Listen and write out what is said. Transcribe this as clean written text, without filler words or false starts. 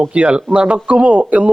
നോക്കിയാൽ നടക്കുമോ എന്ന്.